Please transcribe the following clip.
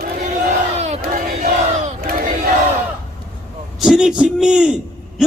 친일 친미.